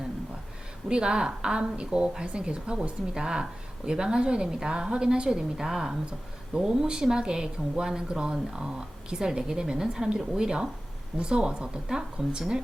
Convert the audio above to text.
거야. 우리가 암 이거 발생 계속하고 있습니다. 예방하셔야 됩니다. 확인하셔야 됩니다. 하면서 너무 심하게 경고하는 그런 기사를 내게 되면은 사람들이 오히려 무서워서 어떻다? 검진을